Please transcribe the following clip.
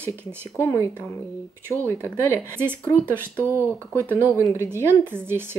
Всякие насекомые там и пчелы и так далее. Здесь круто, что какой-то новый ингредиент здесь.